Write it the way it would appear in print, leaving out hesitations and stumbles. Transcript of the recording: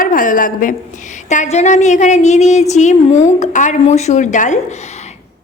ভালো লাগবে। তার জন্য আমি এখানে নিয়ে নিয়েছি মুগ আর মুসুর ডাল।